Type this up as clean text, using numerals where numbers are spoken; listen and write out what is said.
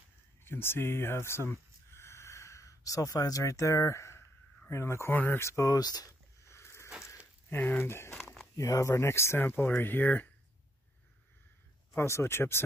You can see you have some sulphides right there, right on the corner exposed. And you have our next sample right here, also a chip sample.